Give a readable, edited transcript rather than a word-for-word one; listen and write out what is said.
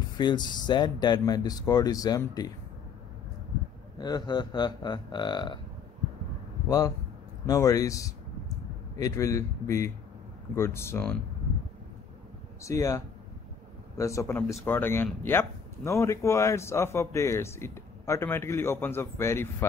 Feels sad that my Discord is empty. Well, no worries. It will be good soon. See ya. Let's open up Discord again. Yep, no requires of updates. It automatically opens up very fast.